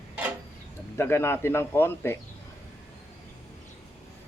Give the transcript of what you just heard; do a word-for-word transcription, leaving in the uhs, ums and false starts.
Dagdagan natin ng konti.